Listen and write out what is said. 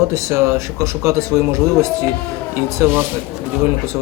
Шукати свої можливості, і це, власне, Будівельнику сьогодні.